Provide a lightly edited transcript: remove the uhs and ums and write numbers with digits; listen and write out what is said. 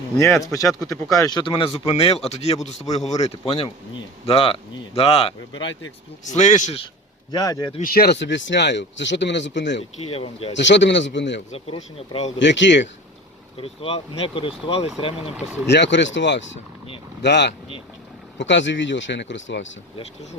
Ні, спочатку ти покажеш, що ти мене зупинив, а тоді я буду з тобою говорити, поняв? Ні. Да. Ні. Да. Вибирайте, як спілкуєтеся. Слышишь? Дядя, я тобі ще раз объясняю. За що ти мене зупинив? Який я вам дядя? За що ти мене зупинив? За порушення правил дорожнього Яких? Не користувались ременем пасивного. Я користувався. Ні. Да. Ні. Показуй відео, що я не користувався. Я ж кажу.